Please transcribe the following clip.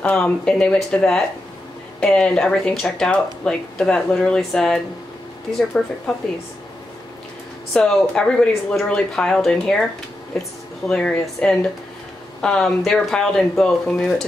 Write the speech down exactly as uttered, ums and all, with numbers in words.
Um, and they went to the vet and everything checked out. Like, the vet literally said, these are perfect puppies. So everybody's literally piled in here. It's hilarious. And um, they were piled in both when we went to